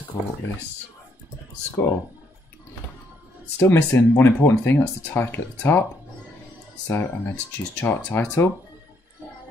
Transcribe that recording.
Call this score. Still missing one important thing, that's the title at the top. So I'm going to choose chart title.